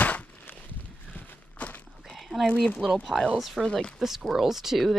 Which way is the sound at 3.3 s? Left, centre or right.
Centre.